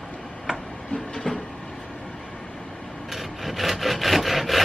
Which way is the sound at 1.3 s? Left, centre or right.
Left.